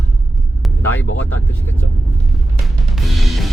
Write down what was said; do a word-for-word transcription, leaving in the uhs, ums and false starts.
나이 먹었다는 뜻이겠죠.